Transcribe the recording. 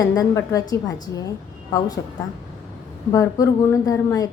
चंदन बटव्याची भाजी आहे, पाहू शकता. भरपूर गुणधर्म आहेत.